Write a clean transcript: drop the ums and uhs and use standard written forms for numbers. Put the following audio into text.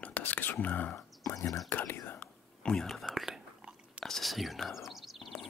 Notas que es una mañana cálida, muy agradable. Has desayunado muy